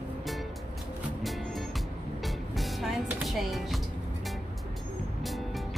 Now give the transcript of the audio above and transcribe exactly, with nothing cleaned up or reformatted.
Times have changed.